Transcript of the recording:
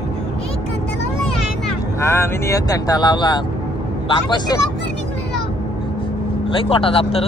एक घंटा लावला यायला. हा, मी एक घंटा लावला बापा. लवकर निघलेलो. लय कोटा दाबतर.